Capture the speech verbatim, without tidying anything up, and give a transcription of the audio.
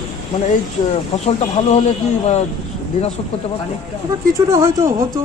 মানে এই আহ, ফসলটা ভালো হলে কি আহ, দেনা শোধ করতে পারতো? এবার কিছুটা হয়তো হতো।